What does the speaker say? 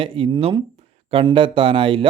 ഇന്നും കണ്ടെത്താനായില്ല.